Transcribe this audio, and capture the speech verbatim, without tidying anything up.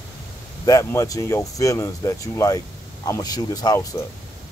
That much in your feelings that you like, I'ma shoot his house up.